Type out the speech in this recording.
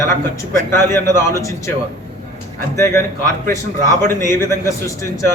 ఎలా ఖర్చు పెట్టాలి అన్నది ఆలోచించేవారు. అంతేగాని కార్పొరేషన్ రాబడిని ఏ విధంగా సృష్టించాలి.